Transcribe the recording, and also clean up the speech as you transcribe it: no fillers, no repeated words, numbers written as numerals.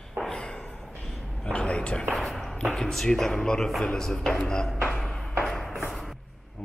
But later. You can see that a lot of villas have done that.